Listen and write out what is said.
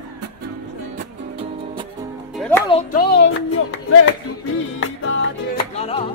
Pero el otoño de tu vida llegará.